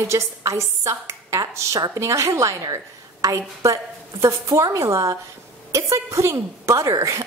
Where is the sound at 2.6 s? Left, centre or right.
Right.